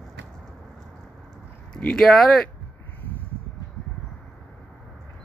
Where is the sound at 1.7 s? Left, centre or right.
Centre.